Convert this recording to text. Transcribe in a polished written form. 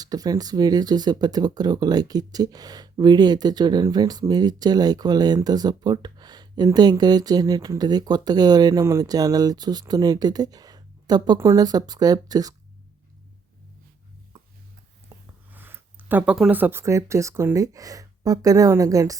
Friends, video చూసే ప్రతి ఒక్కరు ఒక లైక్ ఇచ్చి వీడియో అయితే చూడండి ఫ్రెండ్స్. మీరు ఇచ్చే లైక్ వల్ల ఎంతో సపోర్ట్, ఎంతో ఎంకరేజ్ చేసినట్టు ఉంటుంది. కొత్తగా ఎవరైనా మన ఛానల్ని చూస్తున్నట్టయితే తప్పకుండా సబ్స్క్రైబ్ చేసుకోండి. పక్కనే ఉన్న గంట.